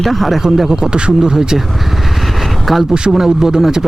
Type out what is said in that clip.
আর এখন দেখো কত সুন্দর হয়েছে। কাল পরশু মনে হয় উদ্বোধন আছে।